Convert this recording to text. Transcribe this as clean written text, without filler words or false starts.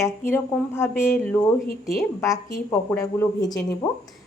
একই রকমভাবে লো হিটে বাকি পকোড়াগুলো ভেজে নেব।